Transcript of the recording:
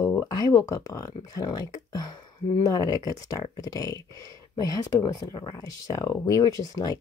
I woke up on kind of like not at a good start for the day. My husband was in a rush, so we were just like